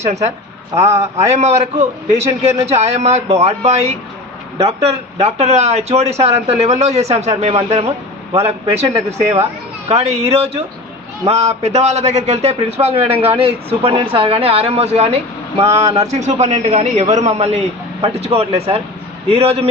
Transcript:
Sir. ఆయమ్మ వరకు patient care నుంచి ఆయమ్మ, ward boy, doctor HOD sir అంత లెవెల్లో చేశాం సార్ మేమందరము వాళ్ళకు పేషెంట్లకు సేవ. కానీ ఈరోజు మా పెద్దవాళ్ళ దగ్గరికి వెళ్తే ప్రిన్సిపాల్ మేడం కానీ, సూపరింటెండెంట్ సార్ కానీ, ఆర్ఎంఓస్ కానీ, మా నర్సింగ్ సూపరింటెండెంట్ కానీ ఎవరు మమ్మల్ని పట్టించుకోవట్లేదు సార్. ఈరోజు.